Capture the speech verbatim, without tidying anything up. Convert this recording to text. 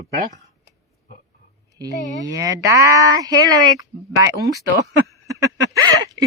Pech. Ja, daar hele week bij ons toch.